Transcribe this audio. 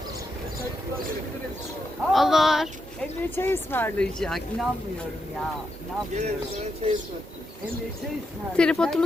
Olur. Emre çay ısmarlayacak. İnanmıyorum ya. İnanmıyorum. Emre çay ısmarlayacak. Tripodumu.